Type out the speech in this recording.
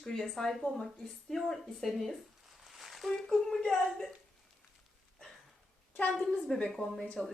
Dışkıya sahip olmak istiyor iseniz, uykum mu geldi? Kendiniz bebek olmaya çalışın.